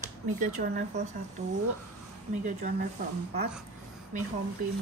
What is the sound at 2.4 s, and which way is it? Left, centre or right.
Speech, right.